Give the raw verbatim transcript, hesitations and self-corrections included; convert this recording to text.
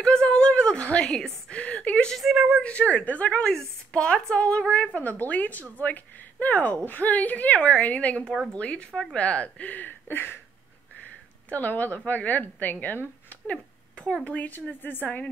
It goes all over the place. Like, you should see my work shirt. There's like all these spots all over it from the bleach. It's like, no, you can't wear anything and pour bleach. Fuck that. Don't know what the fuck they're thinking. I'm gonna pour bleach in this designer.